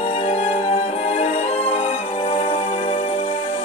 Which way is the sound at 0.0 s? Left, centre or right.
Left.